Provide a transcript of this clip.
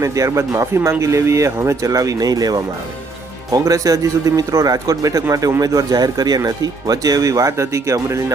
અને ત્યારબાદ માફી માંગી લેવી એ હવે ચલાવી નહીં લેવામાં આવે. કોંગ્રેસે હજી સુધી મિત્રો, રાજકોટ બેઠક માટે ઉમેદવાર જાહેર કર્યા નથી. વચ્ચે એવી વાત હતી કે અમરેલીના